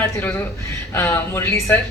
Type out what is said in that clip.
ಮಾಡ್ತಿರೋದು ಮುರಳಿ ಸರ್.